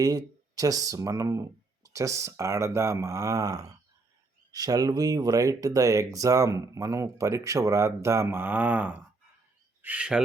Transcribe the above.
Chess? మనం chess ఆడదామా? Shall we write the exam? మనం పరీక్ష వ్రాద్దామా? షల్.